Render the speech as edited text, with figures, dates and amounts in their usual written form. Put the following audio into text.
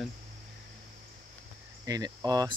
Ain't it awesome?